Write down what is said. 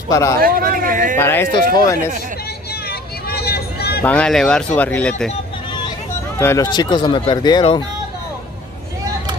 Para estos jóvenes van a elevar su barrilete. Entonces los chicos se me perdieron.